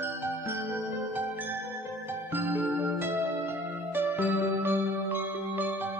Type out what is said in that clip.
(no speech)